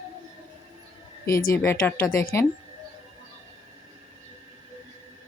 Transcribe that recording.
এই যে ব্যাটারটা দেখেন।